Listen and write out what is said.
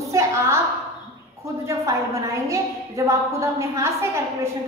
उससे आप खुद जब फाइल बनाएंगे, जब आप खुद अपने हाथ से कैलकुलेशन।